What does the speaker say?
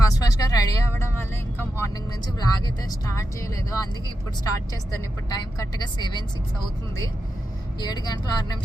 ఫస్ట్గా రెడీ అవ్వడం వల్ల ఇంకా మార్నింగ్ నుంచి వ్లాగ్ అయితే స్టార్ట్ చేయలేదు. అందుకే ఇప్పుడు స్టార్ట్ చేస్తాను. ఇప్పుడు టైం కరెక్ట్గా 7:06 అవుతుంది. 7 గంటల 6.